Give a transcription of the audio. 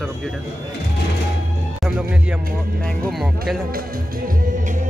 Complete है। हम लोग ने लिया मैंगो मॉकटेल।